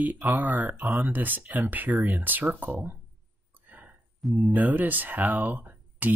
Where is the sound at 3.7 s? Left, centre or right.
Right.